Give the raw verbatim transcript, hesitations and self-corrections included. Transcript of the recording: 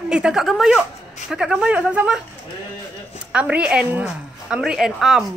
Eh, tangkap gambar yuk. Tangkap gambar yuk sama-sama. Amri and Amri and Am.